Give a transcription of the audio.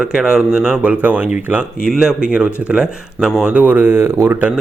இடம் இருந்ததுன்னா பல்காக வாங்கி விற்கலாம். இல்லை அப்படிங்கிற பட்சத்தில் நம்ம வந்து ஒரு டன்.